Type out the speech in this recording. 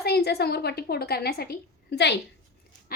Inch समोर पट्टी fold करण्यासाठी जाईल.